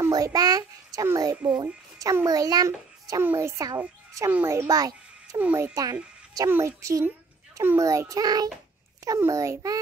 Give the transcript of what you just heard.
113, 114, 115, 116, 117, 118, 119, 112, 113.